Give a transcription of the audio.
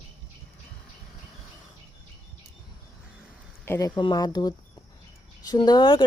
এ দেখো মা দুধ সুন্দর করে।